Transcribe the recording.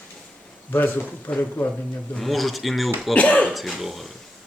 Без переукладення договору. Можуть і не укладати цей договір.